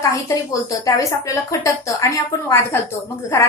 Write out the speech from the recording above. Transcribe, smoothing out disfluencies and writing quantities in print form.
काहीतरी बोलतं त्यावेळेस आपल्याला खटकतं आणि आपण वाद घालतो. मग घरात.